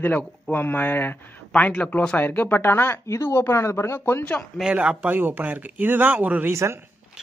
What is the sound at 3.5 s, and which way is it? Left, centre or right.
Speech, left.